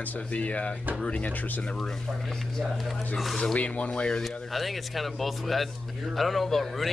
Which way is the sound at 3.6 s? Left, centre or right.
Left.